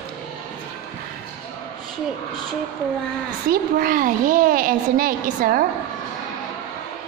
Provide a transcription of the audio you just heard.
Zebra. Zebra, yeah. And snake is a?